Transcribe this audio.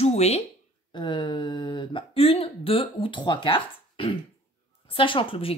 Jouer une, deux ou trois cartes, sachant que l'objectif